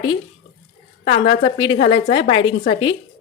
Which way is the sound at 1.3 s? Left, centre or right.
Left.